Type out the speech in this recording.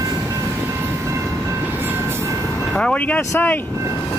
All right, what do you guys say?